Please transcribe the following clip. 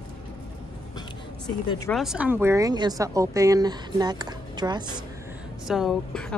See, the dress I'm wearing is an open neck dress. So I